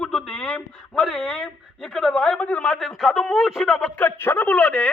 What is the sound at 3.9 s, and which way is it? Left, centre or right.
Speech, left.